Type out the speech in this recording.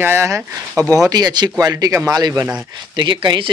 आया है और बहुत ही अच्छी क्वालिटी का माल भी बना है। देखिए कहीं से।